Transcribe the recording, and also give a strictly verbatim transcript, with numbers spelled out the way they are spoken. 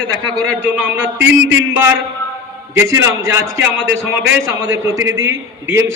দেখা করার জন্য আমরা তিন তিনবার গেছিলাম যে আজকে আমাদের সমাবেশ, আমাদের প্রতিনিধি ডিএম।